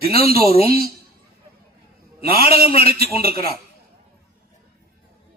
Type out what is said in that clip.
தினந்தோறும் நாடகம் நடத்தி கொண்டிருக்கிறார்.